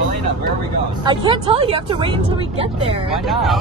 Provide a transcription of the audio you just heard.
Elena, where are we going? I can't tell you. You have to wait until we get there. Why not?